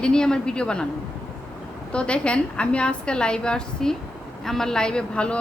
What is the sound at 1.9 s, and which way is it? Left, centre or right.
A woman's voice, centre.